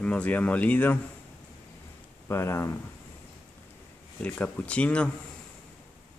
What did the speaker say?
Hemos ya molido para el capuchino.